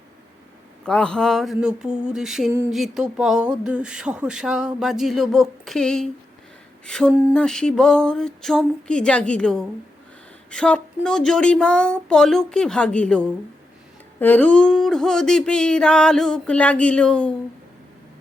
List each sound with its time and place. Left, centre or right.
0.9 s speech: centre